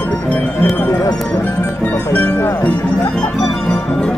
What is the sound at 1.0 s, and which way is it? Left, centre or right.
Speech, left.